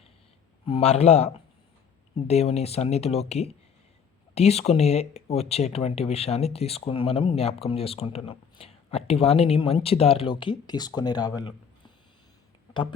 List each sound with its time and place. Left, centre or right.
0.6 s speech: left